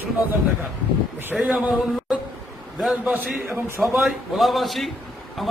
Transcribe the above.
সুনজর দেখার। সেই আমার অনুরোধ দেশবাসী এবং সবাই ভোলাবাসী।